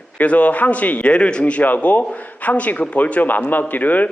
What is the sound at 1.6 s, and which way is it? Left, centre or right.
Speech, left.